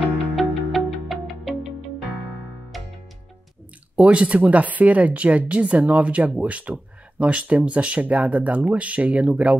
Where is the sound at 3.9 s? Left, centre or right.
Right.